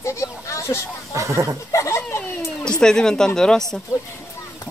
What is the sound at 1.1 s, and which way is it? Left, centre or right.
Speech, right.